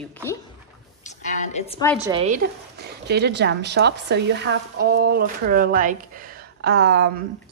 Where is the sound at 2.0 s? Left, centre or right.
Right.